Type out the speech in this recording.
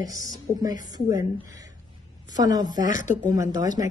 Op my foon van haar weg te kom, want daai is my.